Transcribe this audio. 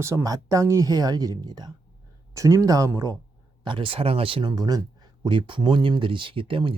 마땅히 해야 할 일입니다. 주님 다음으로 나를 사랑하시는 분은 우리 부모님들이시기 때문입니다.